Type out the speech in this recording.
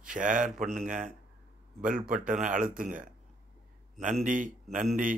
Share பண்ணுங்கள், bell பட்டனை அழுத்துங்க. நன்றி, நன்றி.